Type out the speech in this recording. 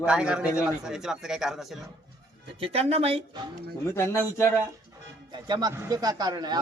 काय कारण आहे याच्या मागचं काही कारण असेल ना? ते त्यांना माहीत. तुम्ही त्यांना विचारा. त्याच्या मागचं जे काय कारण आहे.